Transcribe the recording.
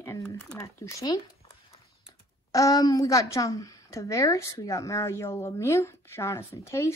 And Matt Duchene. We got John Tavares. We got Mario Lemieux, Jonathan Toews.